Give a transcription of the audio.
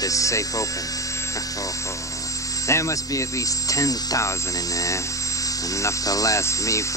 This safe open. There must be at least 10,000 in there. Enough to last me for.